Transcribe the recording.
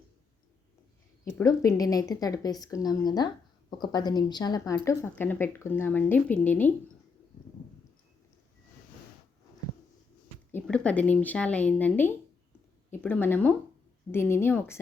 ఇప్పుడు పిండిని అయితే తడిపేసుకున్నాం కదా, ఒక 10 నిమిషాల పాటు పక్కన పెట్టుకుందామండి పిండిని. ఇప్పుడు 10 నిమిషాలు అయిందండి. ఇప్పుడు మనము దీనిని ఒకసారి